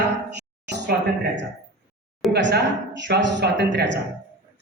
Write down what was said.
स्वातंत्र्याचा, कसा श्वास स्वातंत्र्याचा.